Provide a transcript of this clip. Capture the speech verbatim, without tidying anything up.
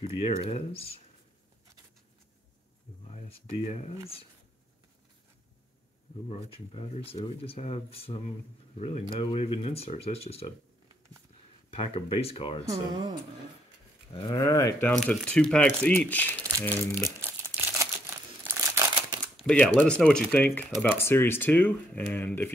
Gutierrez, Elias Diaz, Overarching Battery. So we just have some really no even inserts. That's just a pack of base cards. So. All right, down to two packs each. And but yeah, let us know what you think about Series two, and if